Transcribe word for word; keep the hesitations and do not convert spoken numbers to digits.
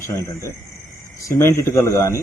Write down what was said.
అంశం ఏంటంటే, సిమెంట్ ఇటుకలు కానీ.